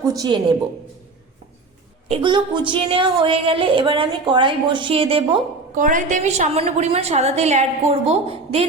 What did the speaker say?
কুচিয়ে নেব। এগুলো কুচিয়ে নেওয়া হয়ে গেলে এবার আমি কড়াই বসিয়ে দেব। কড়াইতে আমি সামান্য পরিমাণ সাদা তেল অ্যাড করব। দেন।